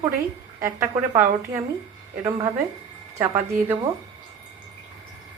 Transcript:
করেই একটা করে পাউরুটি আমি এরমভাবে চাপা দিয়ে দেবো।